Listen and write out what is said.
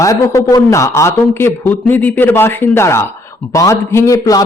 ভয়াবহ বন্যা, আতঙ্কে ভূতনি দ্বীপের বাসিন্দারা। বাঁধ ভেঙে।